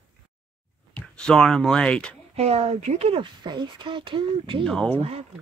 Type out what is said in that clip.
Sorry I'm late. Hey, did you get a face tattoo? Jeez, No.